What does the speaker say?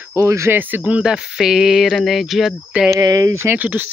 Hoje é segunda-feira, né? Dia 10. Gente do